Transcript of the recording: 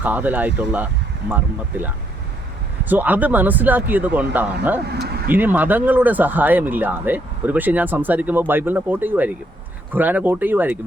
കാതലായിട്ടുള്ള മർമ്മത്തിലാണ്. So അത് മനസ്സിലാക്കിയത് കൊണ്ടാണ് ഇനി മതങ്ങളുടെ സഹായമില്ലാതെ, ഒരുപക്ഷെ ഞാൻ സംസാരിക്കുമ്പോൾ ബൈബിളിനെ കോട്ട് ചെയ്യുമായിരിക്കും, ഖുറാനെ കോട്ട് ചെയ്യുമായിരിക്കും.